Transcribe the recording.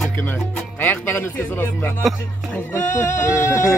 Ширкин ай. Каяктагы эске саласың да.